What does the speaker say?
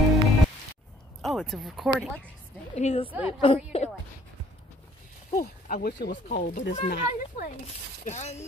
Oh, it's a recording. He's asleep. How are you doing? Oh, I wish it was cold, but it's not. This way.